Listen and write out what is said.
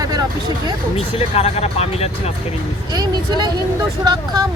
অফিসে গিয়ে পৌঁছাবে। মিছিলে কারা কারা পা মিলাচ্ছেন আজকের এই মিছিলে? এই মিছিলে হিন্দু সুরক্ষা।